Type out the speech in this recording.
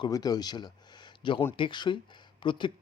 হয়েছিল, যখন টেকসই।